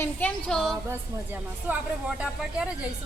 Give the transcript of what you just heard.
કેમ છો? બસ મજામાં. શું આપણે વોટ આપવા ક્યારે જઈશું?